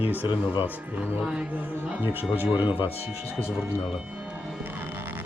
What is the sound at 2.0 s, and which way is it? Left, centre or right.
Speech, right.